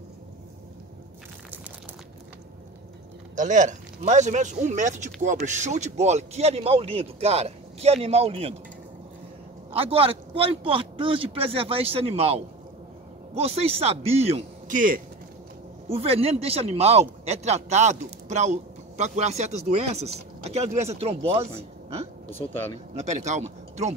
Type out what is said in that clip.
Galera, mais ou menos 1 metro de cobra. Show de bola. Que animal lindo, cara. Que animal lindo. Agora, qual a importância de preservar esse animal? Vocês sabiam que o veneno desse animal é tratado para curar certas doenças? Aquela doença trombose. Hã? Vou soltar, né? Não, pera, calma.